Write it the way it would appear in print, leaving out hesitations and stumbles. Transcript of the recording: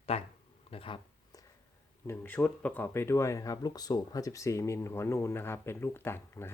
แต่งนะครับ 1 ชุดประกอบไปด้วยนะครับ ลูกสูบ 54 มิลหัวนูนนะครับ เป็นลูกแต่งนะ